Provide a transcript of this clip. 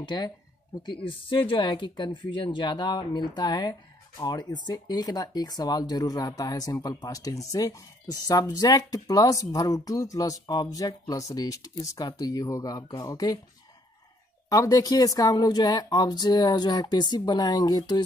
है, क्योंकि इससे जो है कि कंफ्यूजन ज़्यादा मिलता है और इससे एक ना एक सवाल जरूर रहता है simple past tense से। तो subject plus verb to plus object plus rest, इसका तो ये होगा आपका। ओके, अब देखिए इसका हम लोग जो है ऑब्जेक्ट जो है पैसिव बनाएंगे, तो।